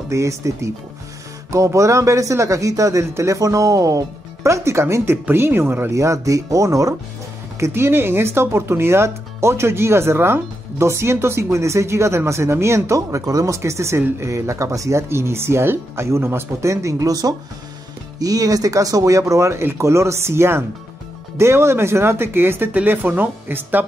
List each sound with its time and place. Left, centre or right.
0.1 s speech: right
5.1 s speech: right
5.9 s speech: right
7.5 s speech: right